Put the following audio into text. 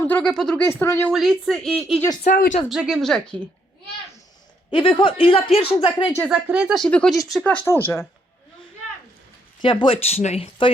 Drogę po drugiej stronie ulicy i idziesz cały czas brzegiem rzeki. I na pierwszym zakręcie zakręcasz i wychodzisz przy klasztorze. No wiem. Jabłecznej. To